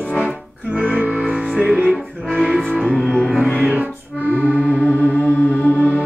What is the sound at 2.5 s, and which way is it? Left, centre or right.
Music, centre.